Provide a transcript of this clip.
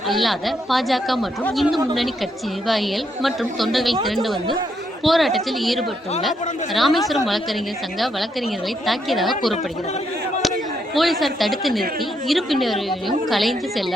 அல்லாத பாஜக மற்றும் இந்து முன்னணி கட்சி நிர்வாகிகள் மற்றும் தொண்டர்கள் திரண்டு வந்து போராட்டத்தில் ஈடுபட்டுள்ள ராமேஸ்வரம் வழக்கறிஞர் சங்க வழக்கறிஞர்களை தாக்கியதாக கூறப்படுகிறது. போலீசார் தடுத்து நிறுத்தி இரு பிரிவினரையும் கலைந்து செல்ல.